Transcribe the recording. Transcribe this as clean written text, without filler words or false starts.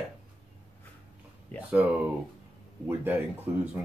Yeah. So, would that include when